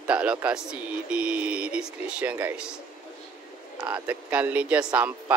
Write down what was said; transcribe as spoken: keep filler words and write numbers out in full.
Letak lokasi di description guys. Ha, tekan link je sampai.